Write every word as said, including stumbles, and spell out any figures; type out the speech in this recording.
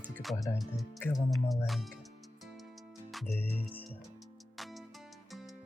Тільки погляньте, яке воно маленьке. Дивіться.